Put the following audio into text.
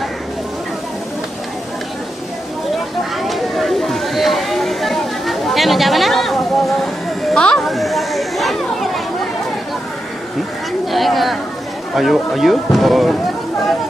কেন যাবে না? হ্যাঁ? Are you? Or?